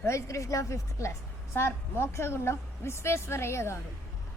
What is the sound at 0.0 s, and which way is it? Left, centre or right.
A woman's voice, left.